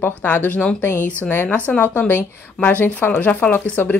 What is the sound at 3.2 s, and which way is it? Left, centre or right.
Speech, left.